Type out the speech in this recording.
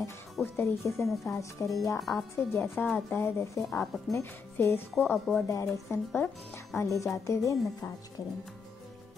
उस तरीके से मसाज करें, या आपसे जैसा आता है वैसे आप अपने फेस को अपवर्ड डायरेक्शन पर ले जाते हुए मसाज करें।